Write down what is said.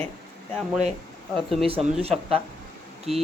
त्यामुळे तुम्ही समजू शकता की.